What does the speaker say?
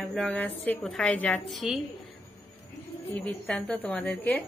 Blog আসছে, কোথায় যাচ্ছি কি বৃত্তান্ত তোমাদেরকে।